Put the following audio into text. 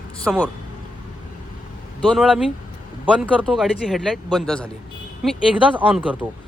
समोर. दोन वेळा मी बंद करतो, गाडीची हेडलाईट बंद झाली. मी एकदाच ऑन करतो.